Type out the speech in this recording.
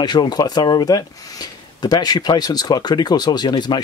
Make sure I'm quite thorough with that. The battery placement's quite critical, so obviously I need to make